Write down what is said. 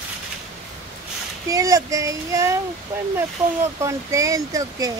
Sí, es lo que yo pues me pongo contento que.